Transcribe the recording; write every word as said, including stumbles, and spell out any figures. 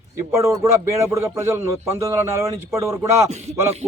ఇప్పటి వరకు కూడా బేడబుడగ ప్రజలు పంతొమ్మిది వందల నలభై నుంచి ఇప్పటి వరకు కూడా వాళ్ళ.